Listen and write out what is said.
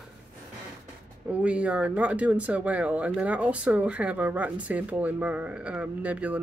We are not doing so well. And then I also have a writing sample in my Nebula.